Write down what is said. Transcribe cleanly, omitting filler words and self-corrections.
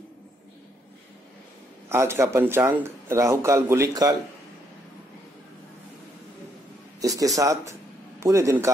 आज का पंचांग, राहु काल, गुलिक काल, इसके साथ पूरे दिन का।